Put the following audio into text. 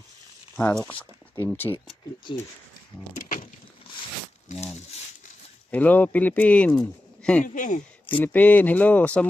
Harox kimchi. Kimchi. Yan. Hello, Philippine. Philippine, hello. Sa